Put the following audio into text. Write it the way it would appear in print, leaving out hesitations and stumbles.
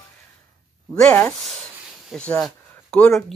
This is a good